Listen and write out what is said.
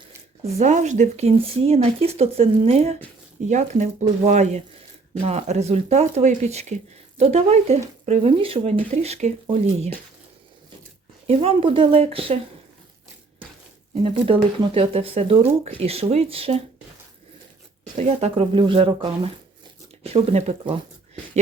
Завжди в кінці на тісто це ніяк не впливає на результат випічки. Додавайте при вимішуванні трішки олії. І вам буде легше, і не буде липнути оте все до рук, і швидше. То я так роблю вже роками, щоб не пекла.